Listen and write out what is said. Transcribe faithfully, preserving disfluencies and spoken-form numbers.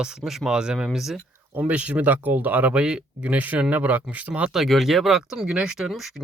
Basılmış malzememizi on beş yirmi dakika oldu. Arabayı güneşin önüne bırakmıştım. Hatta gölgeye bıraktım. Güneş dönmüş.